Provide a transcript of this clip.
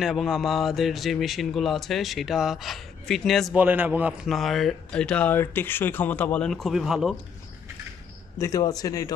এবং আমাদের যে মেশিনগুলো আছে সেটা ফিটনেস বলেন এবং আপনার এটার টেকসই ক্ষমতা বলেন খুবই ভালো। দেখতে পাচ্ছেন এটা।